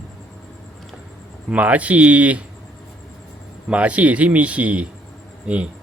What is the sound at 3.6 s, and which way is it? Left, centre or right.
A man's voice, centre.